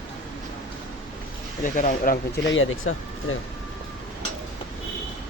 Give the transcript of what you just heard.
দেখো, রং পেন্সিলের ইয়া দেখছো? দেখো।